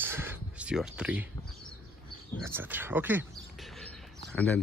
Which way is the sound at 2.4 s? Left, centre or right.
Centre.